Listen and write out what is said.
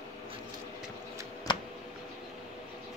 (no speech)